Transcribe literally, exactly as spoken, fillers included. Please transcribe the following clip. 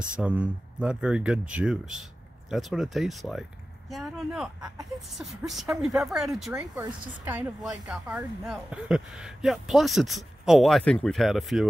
Some not very good juice. That's what it tastes like. Yeah, I don't know. I, I think this is the first time we've ever had a drink where it's just kind of like a hard no. Yeah, plus it's, oh, I think we've had a few.